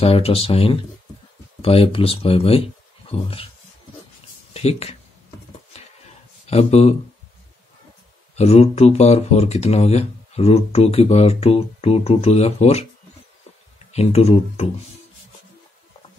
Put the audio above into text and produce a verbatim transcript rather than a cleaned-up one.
Iota sine pi plus pi by four. ठीक, अब root two power four कितना हो गया, root two की power two, two two two the four into root two.